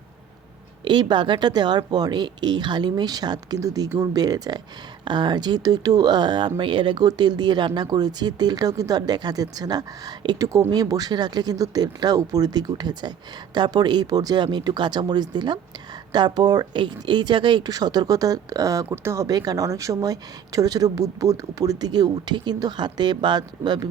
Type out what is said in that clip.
এই বাগারটা দেওয়ার পরে এই হালিমের স্বাদ কিন্তু দ্বিগুণ বেড়ে যায়। আর যেহেতু একটু আমি এর আগেও তেল দিয়ে রান্না করেছি, তেলটাও কিন্তু আর দেখা যাচ্ছে না। একটু কমিয়ে বসে রাখলে কিন্তু তেলটা উপরের দিকে উঠে যায়। তারপর এই পর্যায়ে আমি একটু কাঁচামরিচ দিলাম। তারপর এই জায়গায় একটু সতর্কতা করতে হবে, কারণ অনেক সময় ছোটো ছোটো বুদবুদ উপরের দিকে উঠে কিন্তু হাতে বা।